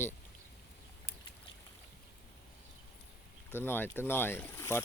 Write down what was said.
ตัวหน่อยตัวหน่อยขอ